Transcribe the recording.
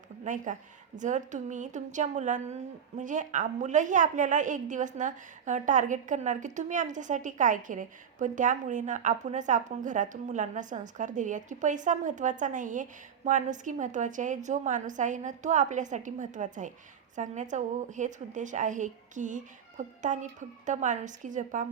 नाही का? जर तुम्ही तुमच्या म्हणजे मुलंही आपल्याला एक दिवस ना टार्गेट करणार की तुम्ही आमच्यासाठी काय केले. पण त्यामुळे ना आपणच आपण घरातून मुलांना संस्कार देऊयात की पैसा महत्त्वाचा नाही आहे, माणुसकी महत्त्वाची आहे. जो माणूस आहे ना तो आपल्यासाठी महत्त्वाचा आहे. सांगण्याचा हेच उद्देश आहे की फक्त आणि फक्त माणुसकी जपा.